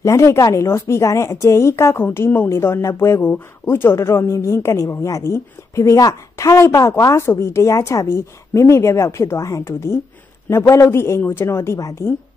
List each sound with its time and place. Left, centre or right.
0.0 s a woman's voice: left